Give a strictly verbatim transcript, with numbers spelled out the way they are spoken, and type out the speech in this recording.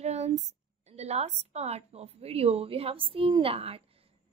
Children, in the last part of video we have seen that.